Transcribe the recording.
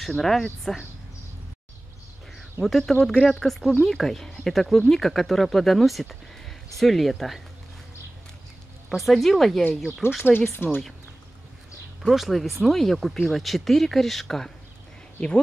Нравится. Вот эта вот грядка с клубникой, это клубника, которая плодоносит все лето. Посадила я ее прошлой весной. Прошлой весной я купила 4 корешка. И вот.